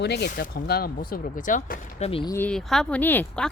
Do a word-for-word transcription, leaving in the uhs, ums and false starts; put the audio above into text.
보내겠죠. 건강한 모습으로, 그죠? 그러면 이 화분이 꽉.